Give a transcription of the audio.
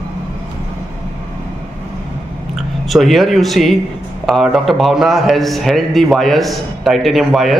So here you see Dr. Bhawna has held the wires, titanium wires.